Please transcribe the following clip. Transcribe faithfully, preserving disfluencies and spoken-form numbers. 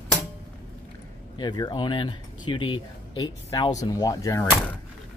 You have your Onan Q D eight thousand watt generator.